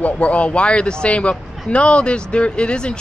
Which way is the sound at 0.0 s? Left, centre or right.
Left.